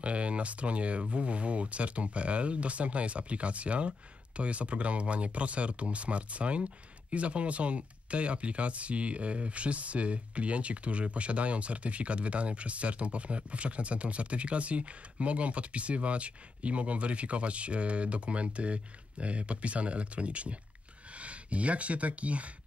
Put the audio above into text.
Na stronie www.certum.pl dostępna jest aplikacja, to jest oprogramowanie ProCertum Smart Sign i za pomocą tej aplikacji wszyscy klienci, którzy posiadają certyfikat wydany przez Certum, Powszechne Centrum Certyfikacji, mogą podpisywać i mogą weryfikować dokumenty podpisane elektronicznie. Jak się taki